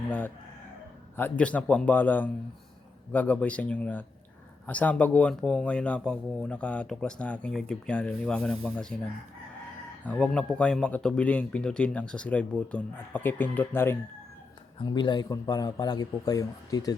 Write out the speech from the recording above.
Lahat. At Diyos na po ang balang gagabay sa inyong lahat. Asahan baguhan po ngayon lang po nakatuklas na aking YouTube channel, Hiwaga ng Pangasinan. Huwag na po kayong makatubiling pindutin ang subscribe button at pakipindot na rin ang bell icon para palagi po kayong updated.